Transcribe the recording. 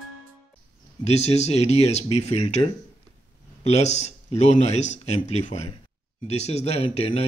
This is ADSB filter plus low noise amplifier. This is the antenna.